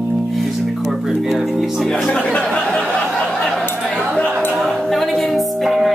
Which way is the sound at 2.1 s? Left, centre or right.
Centre.